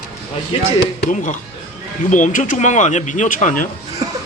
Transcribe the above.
아, 있겠지. 너무 이거 뭐 엄청 조그만 거 아니야? 미니어처 아니야?